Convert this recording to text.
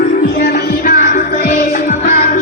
हिरवी नाजूक रेशीम.